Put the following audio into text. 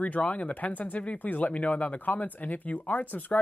Redrawing and the pen sensitivity, please let me know down in the comments. And if you aren't subscribed,